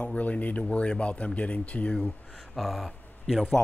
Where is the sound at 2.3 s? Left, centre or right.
Centre.